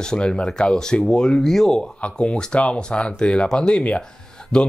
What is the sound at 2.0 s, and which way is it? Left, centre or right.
Speech, left.